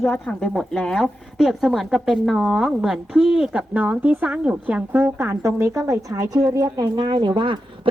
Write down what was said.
ยอดพังไปหมดแล้ว เปรียบเสมือนกับเป็นน้องเหมือนพี่กับน้องที่สร้างอยู่เคียงคู่กันตรงนี้ก็เลยใช้ชื่อเรียกง่าย ๆ เลยว่า